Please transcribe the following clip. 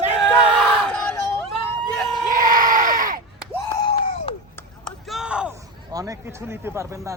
অনেক কিছু নিতে পারবেন না।